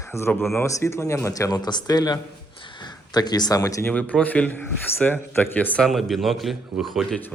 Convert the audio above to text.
Зроблено освітлення, натягнута стеля, такий самий тіньовий профіль, все таке саме, біноклі виходять.